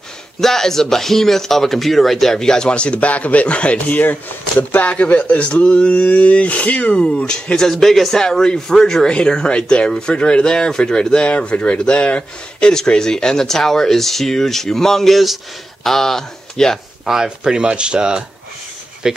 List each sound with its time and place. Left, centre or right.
0.4 s speech: centre; by 4.0 s left
4.0 s speech: left; by 7.7 s centre
7.7 s speech: centre
17.0 s speech: centre
17.4 s speech: centre